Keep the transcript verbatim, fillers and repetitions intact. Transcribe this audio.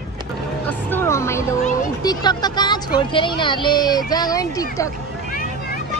कस्तो रमाइलो। टिकटक त कहाँ छोड्थे र यिनीहरूले, जहाँ गयो नि टिकटक।